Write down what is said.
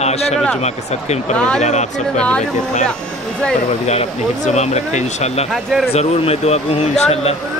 आज शब जुमा के सदक़े में परवरदिगार आप सबको अहले बैत अतहार परवरदिगार अपने हिफ्ज़ में रखे इंशाअल्लाह। ज़रूर मैं दुआ गो हूँ इंशाअल्लाह।